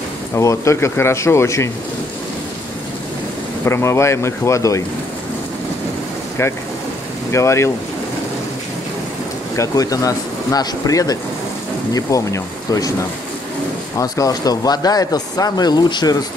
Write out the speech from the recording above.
Вот, только хорошо очень промываем их водой. Как говорил какой-то наш предок, не помню точно, он сказал, что вода — это самый лучший